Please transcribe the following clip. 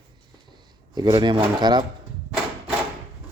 এগুলো নিয়ে মন খারাপ।